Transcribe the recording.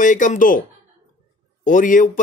एकम 2 और ये ऊपर।